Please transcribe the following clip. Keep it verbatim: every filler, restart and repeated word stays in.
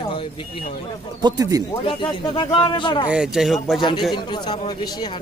হয়, বিক্রি হয়। প্রতিদিন? এ, যাই হোক ভাইজানকে একটু চাপ হয় বেশি।